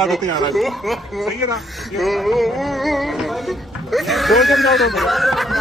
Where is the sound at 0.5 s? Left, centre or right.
Centre.